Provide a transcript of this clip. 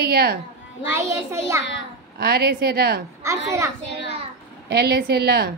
या। Y से या। R A से रा। R से रा। L A से ला।